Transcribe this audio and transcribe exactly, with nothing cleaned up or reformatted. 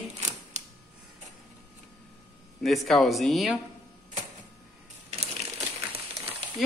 Nescauzinho.